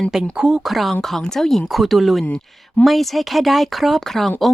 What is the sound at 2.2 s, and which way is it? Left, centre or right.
Speech, left.